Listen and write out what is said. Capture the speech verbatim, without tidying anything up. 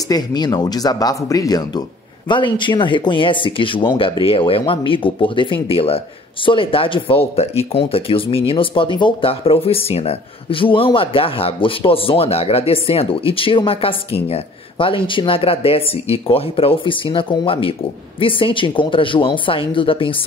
Terminam o desabafo brilhando. Valentina reconhece que João Gabriel é um amigo por defendê-la. Soledade volta e conta que os meninos podem voltar para a oficina. João agarra a gostosona agradecendo e tira uma casquinha. Valentina agradece e corre para a oficina com um amigo. Vicente encontra João saindo da pensão.